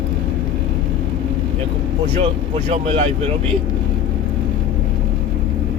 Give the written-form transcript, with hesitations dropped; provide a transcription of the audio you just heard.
Jako poziomy live robi?